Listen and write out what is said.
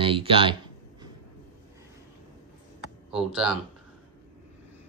There you go. All done.